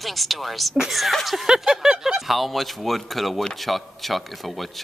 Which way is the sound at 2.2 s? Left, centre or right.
Centre.